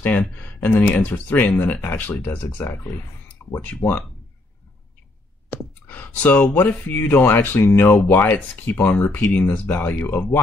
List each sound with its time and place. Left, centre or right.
0.0 s speech: centre
3.8 s speech: left
5.5 s speech: left